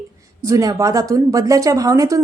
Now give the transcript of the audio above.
जुन्या वादातून बदल्याच्या भावनेतून.